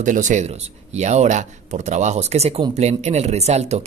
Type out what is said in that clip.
De los Cedros y ahora por trabajos que se cumplen en el resalto.